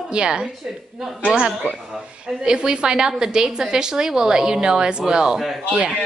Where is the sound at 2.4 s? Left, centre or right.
Centre.